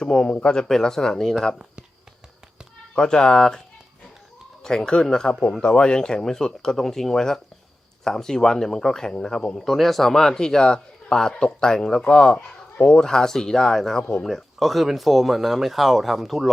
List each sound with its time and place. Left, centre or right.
0.0 s a man's voice: centre
2.9 s a man's voice: centre
4.6 s a man's voice: centre
9.6 s a man's voice: centre